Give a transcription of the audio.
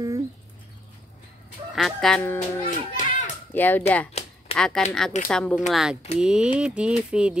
Akan ya udah, akan aku sambung lagi di video.